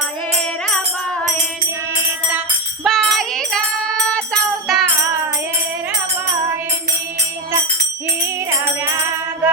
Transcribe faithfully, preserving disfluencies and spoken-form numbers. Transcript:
आहेर बहिणीचा, बाई ग चौथा आहेर बहिणीचा हिरव्या.